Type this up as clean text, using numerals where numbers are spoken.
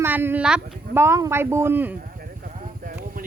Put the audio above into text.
มันรับบ้องใบบุญ